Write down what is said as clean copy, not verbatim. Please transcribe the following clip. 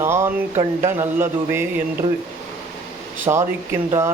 நான் கண்ட நல்லதுவே என்று சாதிக்கின்றார்.